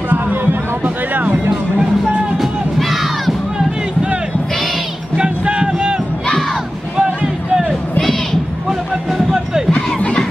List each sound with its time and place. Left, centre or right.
0.1 s music: right
2.3 s crowd: centre
3.5 s music: centre
7.0 s music: centre
8.0 s a sound: centre
9.3 s crowd: centre
9.7 s chatter: centre